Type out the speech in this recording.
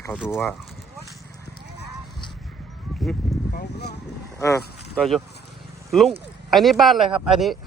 เขาดูว่า เออต่ออยู่ ลุงอันนี้บ้านอะไรครับ อันนี้